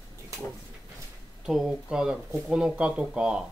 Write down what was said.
結構10日だから9日とか。